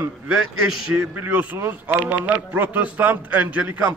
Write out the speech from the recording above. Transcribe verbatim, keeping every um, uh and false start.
Ve eşi, biliyorsunuz Almanlar Protestant Angelikan.